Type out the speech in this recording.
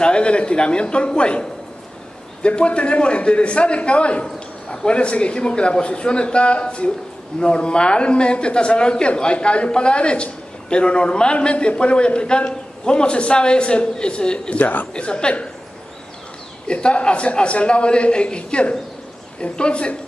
Través del estiramiento del cuello. Después tenemos enderezar el caballo. Acuérdense que dijimos que la posición está, normalmente está hacia el lado izquierdo, hay caballos para la derecha, pero normalmente, después les voy a explicar cómo se sabe ese aspecto. Está hacia el lado izquierdo. Entonces,